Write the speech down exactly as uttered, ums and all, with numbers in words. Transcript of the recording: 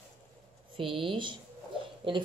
Fiz. Ele